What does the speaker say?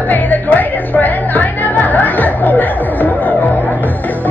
Be the greatest friend I never had.